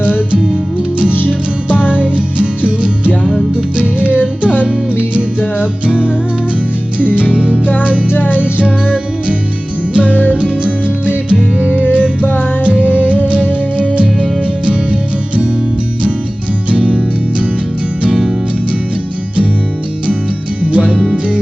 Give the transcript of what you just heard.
ทิ้งฉันไป ทุกอย่างก็เปลี่ยนผันมีแต่แผล ที่อยู่กลางใจฉัน ที่มัน ไม่เปลี่ยนไป วันที่